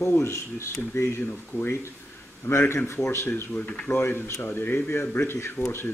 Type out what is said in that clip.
Oppose this invasion of Kuwait. American forces were deployed in Saudi Arabia, British forces.